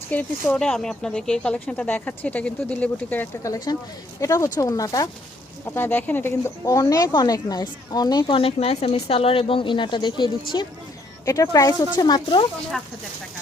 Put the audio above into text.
আজকের এপিসোডে আমি আপনাদেরকে এই কালেকশনটা দেখাচ্ছি। এটা কিন্তু দিল্লি বুটিকের একটা কালেকশন। এটা হচ্ছে ওড়নাটা, আপনারা দেখেন, এটা কিন্তু অনেক অনেক নাইস, অনেক অনেক নাইস। আমি সালোয়ার এবং ইনারটা দেখিয়ে দিচ্ছি। এটার প্রাইস হচ্ছে মাত্র 7,000 টাকা।